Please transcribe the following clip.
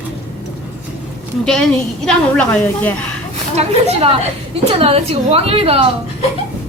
이제 애는 1학년 올라가요 이제. 장난치다. 진짜 나 지금 5학년이다.